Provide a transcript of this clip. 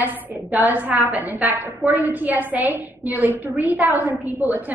Yes, it does happen. In fact, according to TSA, nearly 3,000 people attempt